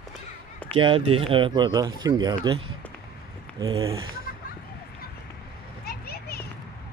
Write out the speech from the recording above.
Geldi. Evet, burada kim geldi?